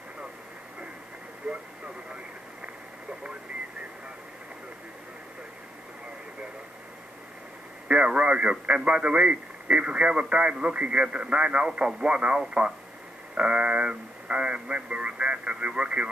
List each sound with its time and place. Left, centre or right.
1.5 s radio: centre
7.9 s speech: right